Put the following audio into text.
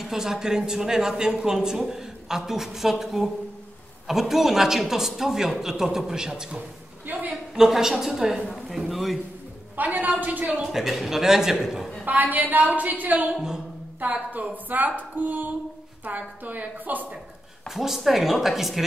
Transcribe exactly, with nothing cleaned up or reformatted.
To zakręcone na tym końcu, a tu w przodku, albo tu, na czym to stowio, to, to, to prosiacko. Ja wiem. No Kasia, co to je? Gnój. Panie nauczycielu. Tebie się to będzie pytał. Panie nauczycielu. No. Tak to w zadku, tak to je chwostek. Chwostek, no, taki skręcony.